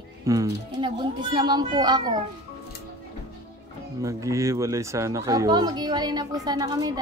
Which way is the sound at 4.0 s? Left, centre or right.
Centre.